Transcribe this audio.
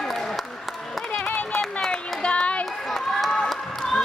Way to hang in there, you guys.